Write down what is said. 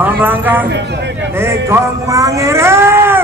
Langkah Legong Mangirim.